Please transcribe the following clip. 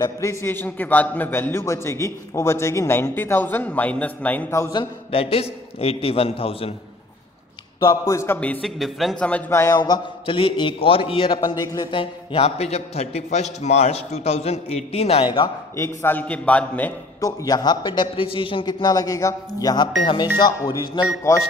Depreciation के बाद में वैल्यू बचेगी वो बचेगी 90,000 minus 9,000 that is 81,000। तो आपको इसका बेसिक डिफरेंस समझ में आया होगा। चलिए एक और ईयर अपन देख लेते हैं। यहाँ पे जब 31 मार्च 2018 आएगा एक साल के बाद में, तो यहाँ पे डेप्रिसिएशन कितना लगेगा? यहाँ पे हमेशा ओरिजिनल कॉस्ट।